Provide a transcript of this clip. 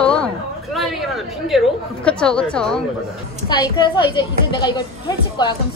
클라이밍이라는 핑계로? 그쵸, 그쵸. 자, 그래서 이제 내가 이걸 펼칠 거야. 그럼.